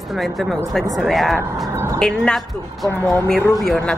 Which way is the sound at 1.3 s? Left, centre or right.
Right.